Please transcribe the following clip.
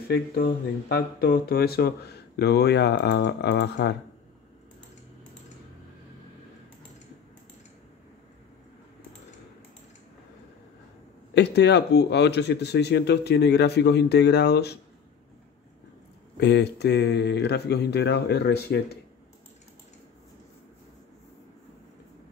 Efectos, de impactos, todo eso lo voy a bajar. Este APU A87600 tiene gráficos integrados, R7.